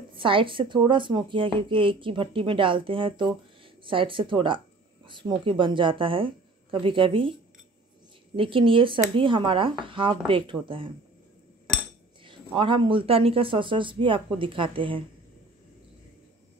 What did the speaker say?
Side से थोड़ा smoky है क्योंकि एक ही भट्टी में डालते हैं तो साइड से थोड़ा स्मोकी बन जाता है कभी कभी, लेकिन ये सभी हमारा हाफ बेक्ड होता है। और हम मुल्तानी का सॉसर्स भी आपको दिखाते हैं।